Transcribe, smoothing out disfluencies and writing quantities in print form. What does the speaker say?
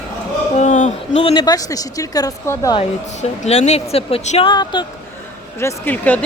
О, ну, вони, бачите, ще тільки розкладаються. Для них це початок. Вже скільки?